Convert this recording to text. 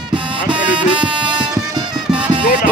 Entre les deux. Lola.